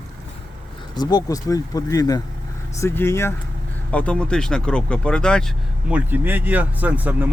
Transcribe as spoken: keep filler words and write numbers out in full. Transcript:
Збоку стоїть подвійне сидіння, автоматична коробка передач, мультимедіа, сенсорне.